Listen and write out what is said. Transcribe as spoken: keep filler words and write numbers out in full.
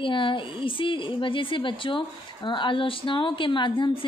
इसी वजह से बच्चों आलोचनाओं के माध्यम से।